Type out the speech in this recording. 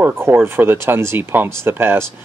Cord for the Tunze pumps to pass.